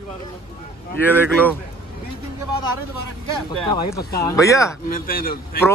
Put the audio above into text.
ये देख लो। 20 दिन के बाद आ रहे हैं दोबारा, ठीक है? पक्का भाई, पक्का। भैया मिलते हैं जल्द।